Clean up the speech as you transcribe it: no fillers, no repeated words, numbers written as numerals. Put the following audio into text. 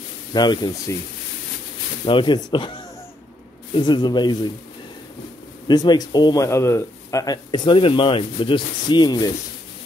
Now we can see. Now we can. This is amazing. This makes all my other. It's not even mine, but just seeing this.